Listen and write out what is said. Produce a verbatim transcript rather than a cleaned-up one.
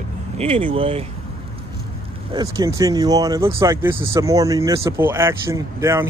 Anyway, let's continue on. It looks like this is some more municipal action down